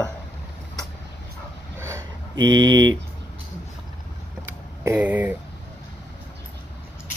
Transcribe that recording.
Y